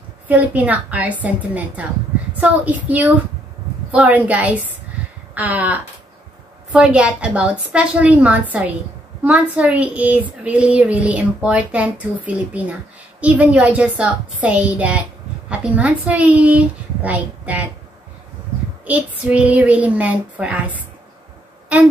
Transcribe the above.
Filipina are sentimental. So if you foreign guys forget about especially monthsary. Monthsary is really, really important to Filipina. Even you are just say that happy monthsary, like that. It's really, really meant for us. And